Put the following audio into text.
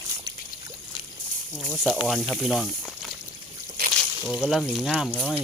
โอ้สะออนครับพี่น้อง โอ้กำลังสิงามกำลัง